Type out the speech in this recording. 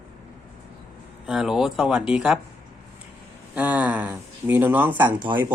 ฮัลโหลสวัสดีครับ มีน้องๆสั่งถอย